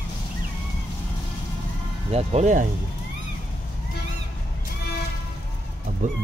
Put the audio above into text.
यहाँ थोड़े आएंगे। अब।